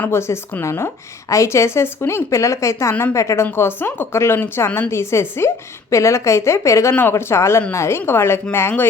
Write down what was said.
పోసేసుకున్నాను. అవి చేసేసుకుని ఇంక పిల్లలకైతే అన్నం పెట్టడం కోసం కుక్కర్లో నుంచి అన్నం తీసేసి పిల్లలకైతే పెరుగన్నం ఒకటి చాలన్నారు. ఇంకా వాళ్ళకి మ్యాంగో.